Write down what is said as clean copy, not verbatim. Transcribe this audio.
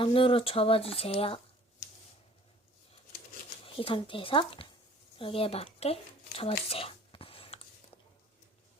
안으로 접어주세요. 이 상태에서 여기에 맞게 접어주세요.